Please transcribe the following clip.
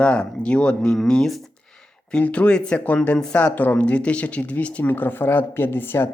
На діодний міст. Фільтрується конденсатором 2200 мікрофарад 50.